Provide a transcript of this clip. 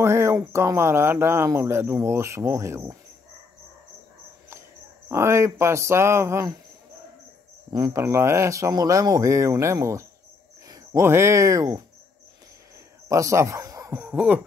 Morreu um camarada, a mulher do moço morreu. Aí passava um pra lá, sua mulher morreu, né, moço? Morreu! Passava.